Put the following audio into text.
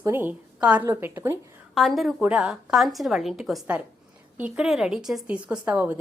కారులో పెట్టుకుని అందరూ కూడా కాంచన వాళ్ళ ఇంటికి వస్తారు. ఇక్కడే రెడీ చేసి తీసుకొస్తావా?